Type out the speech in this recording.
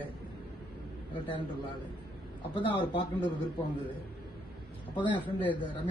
நல்ல டேலண்ட் உள்ள ஆள். அப்போ தான் அவர் பார்க்கணுன்ற ஒரு விருப்பம் வந்தது. அப்போ தான் என் ஃப்ரெண்டு ரமேஷ்.